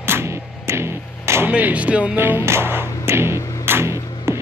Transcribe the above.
But may you still know.